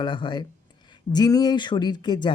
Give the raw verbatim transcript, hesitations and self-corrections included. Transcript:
হয়, যিনি এই শরীরকে।